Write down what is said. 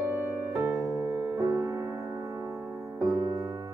(no speech)